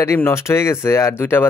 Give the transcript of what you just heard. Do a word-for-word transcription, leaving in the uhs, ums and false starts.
ডিম নষ্ট হয়ে গেছে আর দুইটা।